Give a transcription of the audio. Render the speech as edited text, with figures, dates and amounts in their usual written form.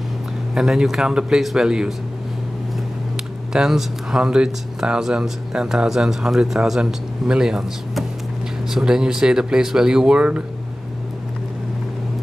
And then you count the place values. Tens, hundreds, thousands, 10,000s, 100,000, millions. So then you say the place value word.